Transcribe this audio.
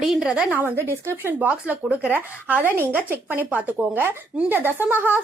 அப்படின்றத நான் வந்து டிஸ்கிரிப்ஷன் பாக்ஸ்ல கொடுக்குறேன். அதை நீங்க செக் பண்ணி பார்த்துக்கோங்க. இந்த தசமகா